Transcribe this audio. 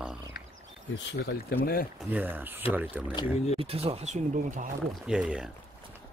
이 수세 관리 때문에. 예, 수세 관리 때문에. 지금 이제 밑에서 할 수 있는 부분 다 하고. 예, 예.